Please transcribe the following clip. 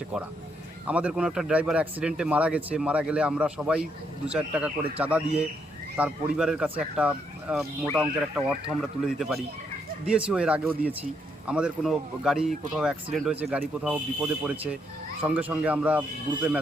করা। আমাদের কোনো একটা ড্রাইভার অ্যাক্সিডেন্টে মারা গেছে, মারা গেলে আমরা সবাই 2-4 টাকা করে চাঁদা দিয়ে তার পরিবারের কাছে একটা মোটা অঙ্কের একটা অর্থ আমরা তুলে দিতে পারি। দিয়েছিও, এর আগেও দিয়েছি। আমাদের কোনো গাড়ি কোথাও অ্যাক্সিডেন্ট হয়েছে, গাড়ি কোথাও বিপদে পড়েছে, সঙ্গে সঙ্গে আমরা গ্রুপে।